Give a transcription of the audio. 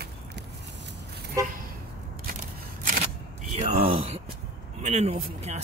Yo, I don't know if I can.